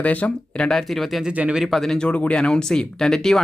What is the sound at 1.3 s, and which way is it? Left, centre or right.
Speech, right.